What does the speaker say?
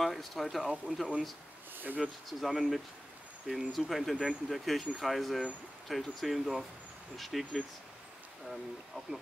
Ist heute auch unter uns. Er wird zusammen mit den Superintendenten der Kirchenkreise Teltow-Zehlendorf und Steglitz auch noch